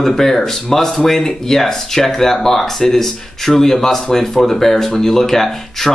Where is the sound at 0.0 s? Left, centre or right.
Centre.